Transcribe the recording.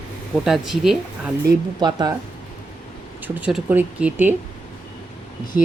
গোটা জিরে আর লেবু পাতা ছোট ছোট করে কেটে ঘি।